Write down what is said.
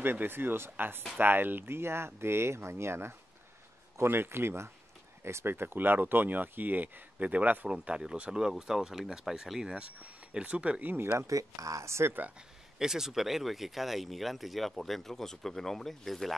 Bendecidos hasta el día de mañana con el clima espectacular otoño aquí desde Bradford, Ontario. Los saluda Gustavo Salinas Paisalinas, el super inmigrante AZ, ese superhéroe que cada inmigrante lleva por dentro con su propio nombre desde la